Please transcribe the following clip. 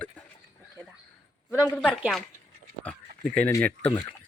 Okay, ഇതാ. അപ്പോൾ നമുക്കിത് പറിക്കാം. ആ, ഇത് കഴിഞ്ഞാൽ ഞെട്ടം നിൽക്കണം.